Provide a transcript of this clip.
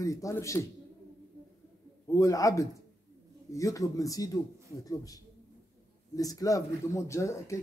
ماني طالب شيء. هو العبد يطلب من سيده؟ ما يطلبش. L'esclave ne demande.